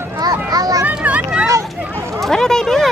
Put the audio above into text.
I like What are they doing?